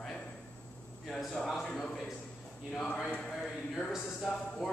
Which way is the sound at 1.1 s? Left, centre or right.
Centre.